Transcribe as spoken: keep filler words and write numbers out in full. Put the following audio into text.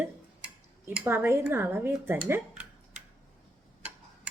ഈ പറയുന്ന അളവിൽ തന്നെ.